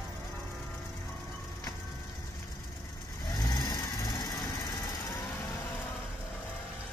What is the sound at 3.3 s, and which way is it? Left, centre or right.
Vehicle, left.